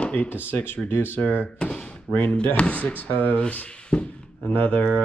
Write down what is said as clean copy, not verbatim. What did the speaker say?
8 to 6 reducer, random dash 6 hose, another